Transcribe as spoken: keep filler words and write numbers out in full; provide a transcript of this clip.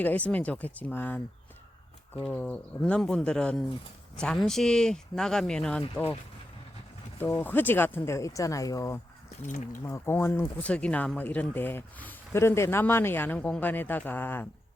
가 있으면 좋겠지만 그 없는 분들은 잠시 나가면은 또 또 허지 같은 데가 있잖아요. 음, 뭐 공원 구석이나 뭐 이런데, 그런데 나만의 아는 공간에다가.